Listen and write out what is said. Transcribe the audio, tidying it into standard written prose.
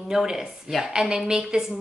Notice. Yeah. And they make this